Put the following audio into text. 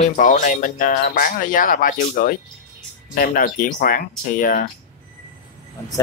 Nguyên bộ này mình bán lấy giá là 3,5 triệu. Anh em nào chuyển khoản thì mình sẽ.